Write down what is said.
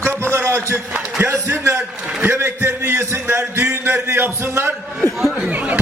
Kapıları açık. Gelsinler, yemeklerini yesinler, düğünlerini yapsınlar.